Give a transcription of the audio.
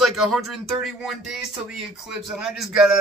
Like 131 days till the eclipse, and I just got out